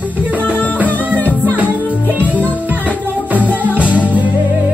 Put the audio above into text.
You got a heart inside and keep the fight, don't you tell me.